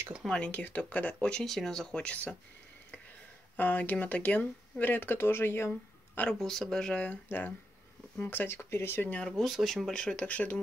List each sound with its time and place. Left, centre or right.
0.4 s speech: centre
3.5 s speech: left
6.4 s speech: centre
7.2 s speech: left
9.1 s speech: centre
9.5 s speech: centre